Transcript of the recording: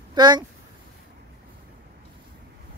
땡.